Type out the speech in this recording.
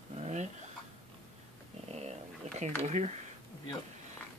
Alright. And it can go here. Yep.